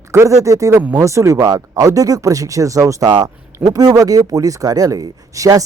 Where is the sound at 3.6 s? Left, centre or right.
Right.